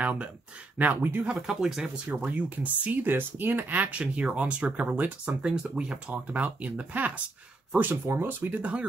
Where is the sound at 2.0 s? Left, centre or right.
Centre.